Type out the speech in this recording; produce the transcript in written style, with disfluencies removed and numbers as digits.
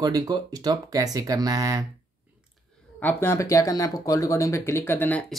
Recording को stop कैसे करना है। आपको यहाँ पे क्या करना है, आपको कॉल रिकॉर्डिंग पे क्लिक कर देना है।